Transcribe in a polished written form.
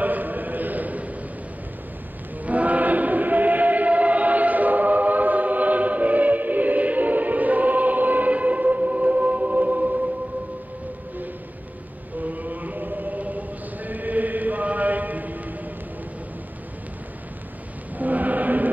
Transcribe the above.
O Lord, save thy people.